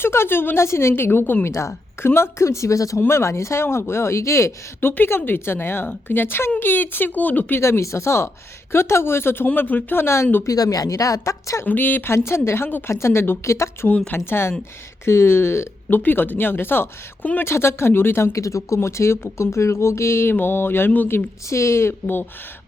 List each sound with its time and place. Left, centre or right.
0.0 s a woman's voice: left
7.6 s a woman's voice: left
10.4 s speech: left
11.6 s a woman's voice: left
21.5 s speech: left
22.0 s a woman's voice: left